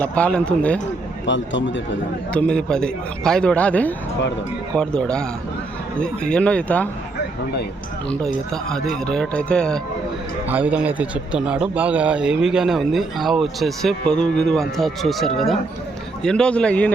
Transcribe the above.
పాలు ఎంత ఉంది? పాలు 9-10. 9-10. పాయిదోడా అది? కోడదోడ. ఇది ఎన్నో ఈత? రెండో ఈత. రెండో ఈత. అది రేట్ అయితే ఆ విధంగా అయితే చెప్తున్నాడు. బాగా హెవీగానే ఉంది ఆవు వచ్చేసి. పొదువు గిదువు అంతా చూశారు కదా. ఎన్ని రోజులు? ఈయన?